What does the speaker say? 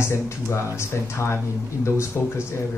Them to spend time in those focus areas.